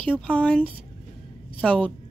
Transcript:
coupons. So